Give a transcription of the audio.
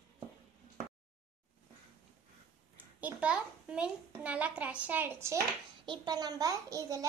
இப்போ மின்ட் நல்லா க்ரஷ் ஆகிடுச்சு. இப்போ நம்ம இதில்